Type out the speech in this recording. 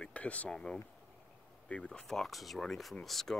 They piss on them. Maybe the fox was running from the skunk.